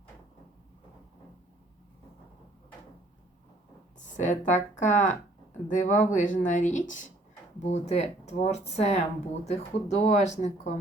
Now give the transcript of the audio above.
Це така дивовижна річ бути творцем, бути художником.